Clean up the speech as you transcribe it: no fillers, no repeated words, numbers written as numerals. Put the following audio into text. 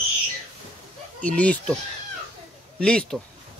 Y listo. Listo.